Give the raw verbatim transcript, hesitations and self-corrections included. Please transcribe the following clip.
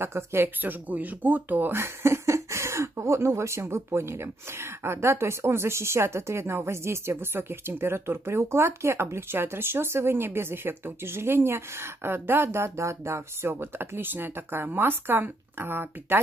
Так как я их все жгу и жгу, то, ну, в общем, вы поняли. Да, то есть он защищает от вредного воздействия высоких температур при укладке, облегчает расчесывание без эффекта утяжеления. Да, да, да, да, все, вот отличная такая маска, питательная.